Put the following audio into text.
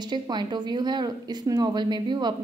Point of view है और इस नॉवल में भी वो अपने।